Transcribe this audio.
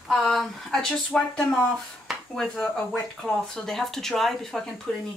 I just wiped them off with a wet cloth, so they have to dry before I can put any